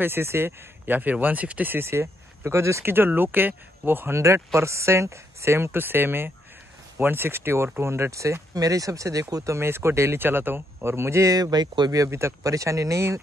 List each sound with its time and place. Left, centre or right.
0.0 s speech: right
1.9 s speech: right
4.2 s speech: right
11.3 s speech: right
12.0 s speech: right